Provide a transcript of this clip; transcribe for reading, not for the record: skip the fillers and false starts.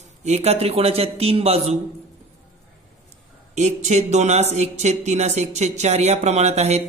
एका त्रिकोणाच्या तीन बाजू 1/2, 1/3, 1/4 या प्रमाणात आहेत.